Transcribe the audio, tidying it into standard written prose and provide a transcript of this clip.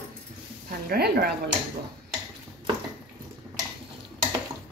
ভালদৰে লৰাব লাগিব।